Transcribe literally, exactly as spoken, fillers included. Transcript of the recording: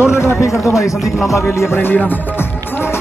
जोरदार क्लैपिंग कर दो भाई संदीप लांबा के लिए, अपने लिए ना।